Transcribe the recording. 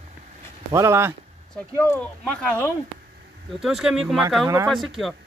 Bora lá. Isso aqui é o macarrão. Eu tenho um esqueminha com macarrão que eu faço aqui, ó.